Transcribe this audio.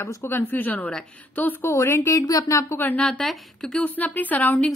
अब उसको कंफ्यूजन हो रहा है, तो उसको ओरिएंटेट भी अपने आप को करना आता है, क्योंकि उसने अपनी सराउंडिंग।